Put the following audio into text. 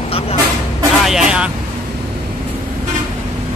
À vậy hả?